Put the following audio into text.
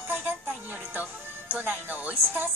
界団体によると、都内のオイスター。